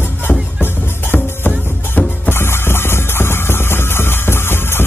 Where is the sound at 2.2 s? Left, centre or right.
Left.